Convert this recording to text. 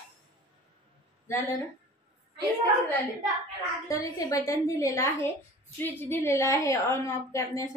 झालं ना? केस कसे झाले? तर इथे बटन दिलेलं आहे, स्विच दिलेला आहे ऑन ऑफ करण्यासाठी.